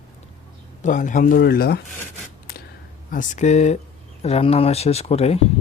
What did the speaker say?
তো আলহামদুলিল্লাহ আজকে রান্না আমার শেষ করে।